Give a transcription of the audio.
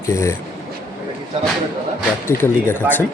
Practically দেখাচ্ছেন।